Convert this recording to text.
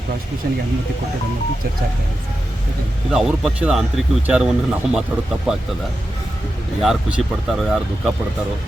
ಪ್ರಾಸಿಕ್ಯೂಷನ್ಗೆ ಅನುಮತಿ ಕೊಟ್ಟಿದೆ ಅನ್ನೋದು ಚರ್ಚೆ ಆಗ್ತಾ ಇದೆ ಸರ್. ಇದು ಅವ್ರ ಪಕ್ಷದ ಆಂತರಿಕ ವಿಚಾರವನ್ನು ನಾವು ಮಾತಾಡೋದು ತಪ್ಪಾಗ್ತದೆ. ಯಾರು ಖುಷಿ ಪಡ್ತಾರೋ, ಯಾರು ದುಃಖ ಪಡ್ತಾರೋ.